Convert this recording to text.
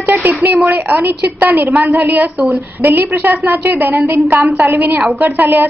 टिप्पणीमुळे अनिश्चितता निर्माण झाली असून दिल्ली प्रशासनाचे दैनंदिन काम चालविणे अवघड झाले.